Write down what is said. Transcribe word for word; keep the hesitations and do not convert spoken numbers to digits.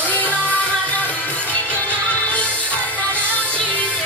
はまた吹雪となる新しい。